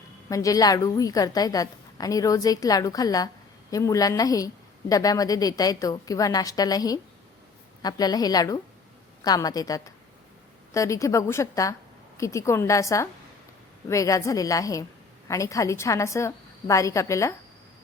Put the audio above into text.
म्हणजे लाडूही करता येतात आणि रोज एक लाडू खाल्ला हे मुलांनाही डब्यामध्ये देता येतो किंवा नाश्त्यालाही आपल्याला हे लाडू कामात येतात. तर इथे बघू शकता किती कोंडा असा वेगळा झालेला आहे आणि खाली छान असं बारीक आपल्याला.